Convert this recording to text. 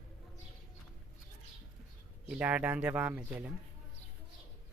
İleriden devam edelim.